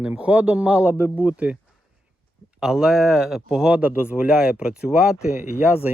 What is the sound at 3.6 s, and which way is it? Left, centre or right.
Speech, right.